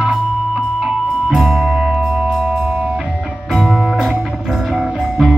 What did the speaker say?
(no speech)